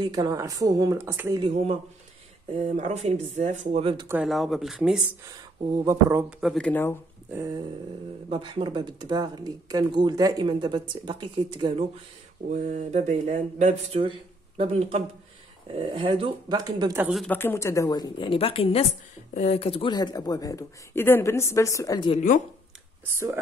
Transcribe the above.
كنعرفوهم الأصلي اللي هما معروفين بزاف، هو باب دكاله وباب الخميس وباب الرب، باب قناو، باب حمر، باب الدباغ اللي كنقول دائما دابا باقي كيتقالوا، وباب ايلان، باب فتوح، باب النقب. هادو باقي باب تاغزوت باقي متداولين، يعني باقي الناس كتقول هاد الأبواب هادو. إذا بالنسبة للسؤال ديال اليوم، السؤال.